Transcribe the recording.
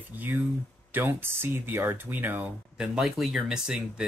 If you don't see the Arduino, then likely you're missing